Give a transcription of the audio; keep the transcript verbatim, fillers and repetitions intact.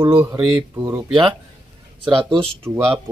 ribu rupiah, seratus dua puluh.